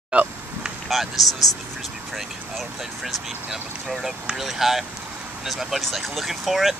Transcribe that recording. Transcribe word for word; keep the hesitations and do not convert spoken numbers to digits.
Oh. Alright, this, so this is the Frisbee prank. Uh, we're playing Frisbee, and I'm gonna throw it up really high. And as my buddy's like looking for it,